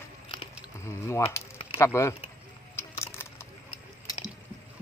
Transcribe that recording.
อื้อหือนัวแซ่บเลย